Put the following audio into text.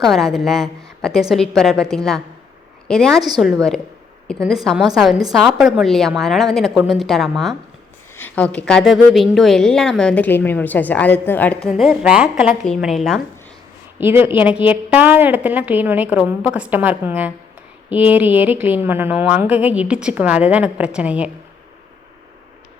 வராதுல்ல. பற்றியா சொல்லிட்டு போகிறார் பார்த்தீங்களா, எதையாச்சும் சொல்லுவார். இது வந்து சமோசா வந்து சாப்பிட முடியலையாமா, அதனால் வந்து எனக்கு கொண்டு வந்துட்டாராமா. ஓகே, கதவு விண்டோ எல்லாம் நம்ம வந்து க்ளீன் பண்ணி முடிச்சாச்சு. அடுத்து வந்து ரேக்கெல்லாம் க்ளீன் பண்ணிடலாம். இது எனக்கு எட்டாத இடத்துலலாம் க்ளீன் பண்ண எனக்கு ரொம்ப கஷ்டமாக இருக்குங்க. ஏறி ஏறி க்ளீன் பண்ணணும், அங்கங்கே இடிச்சுக்குவேன், அதுதான் எனக்கு பிரச்சனையே.